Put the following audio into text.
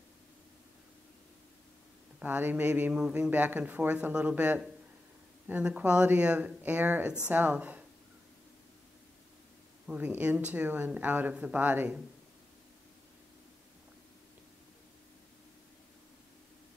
The body may be moving back and forth a little bit, and the quality of air itself moving into and out of the body.